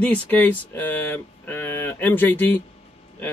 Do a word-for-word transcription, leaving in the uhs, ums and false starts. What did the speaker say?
This case, uh, uh, M J D.